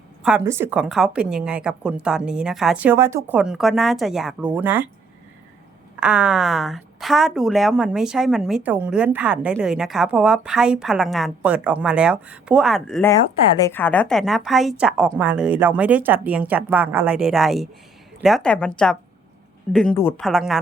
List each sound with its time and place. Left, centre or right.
0.2 s a woman's voice: centre
6.0 s a woman's voice: centre